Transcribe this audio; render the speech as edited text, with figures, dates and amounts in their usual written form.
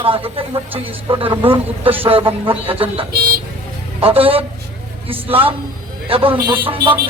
এটাই হচ্ছে ইসকনের মূল উদ্দেশ্য এবং মূল এজেন্ডা। অতএব ইসলাম এবং মুসলমানদের।